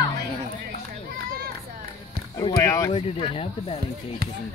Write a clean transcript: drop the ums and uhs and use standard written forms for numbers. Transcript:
Where do they have the batting cages in?